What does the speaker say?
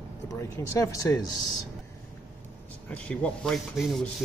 the braking surfaces. Actually, what brake cleaner was